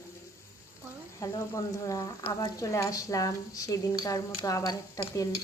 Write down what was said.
Hello বন্ধুরা, আবার চলে আসলাম সেদিনকার মতো আবার একটা তেল।